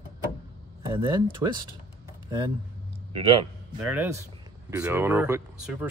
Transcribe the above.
And then twist, and you're done. There it is. Do the other one real quick. Super.